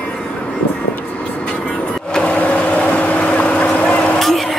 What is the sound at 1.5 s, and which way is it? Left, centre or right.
Vehicle, centre.